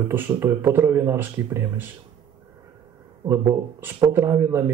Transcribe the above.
To je potravinársky priemysel. Lebo s potravinami.